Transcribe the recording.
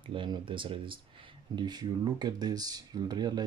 line with this resistor. And if you look at this, you'll realize